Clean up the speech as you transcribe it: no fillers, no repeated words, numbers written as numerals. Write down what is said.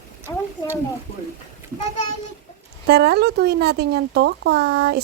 I want yellow. Dada, I like Tara, lutuin natin yung tokwa.